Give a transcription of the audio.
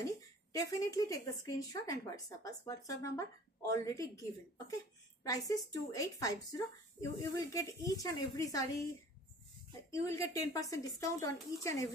Definitely take the screenshot and WhatsApp us. WhatsApp number already given. Okay, price is 2850. You will get each and every saree. You will get 10% discount on each and every.